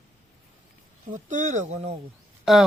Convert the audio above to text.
မသေးတယ်ကွာနော်။ အမ်။